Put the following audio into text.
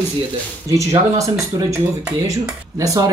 Cozida. A gente joga a nossa mistura de ovo e queijo. Nessa hora